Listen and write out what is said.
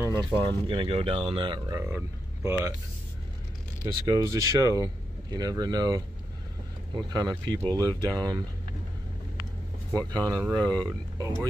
I don't know if I'm gonna go down that road, but this goes to show you never know what kind of people live down what kind of road. Oh,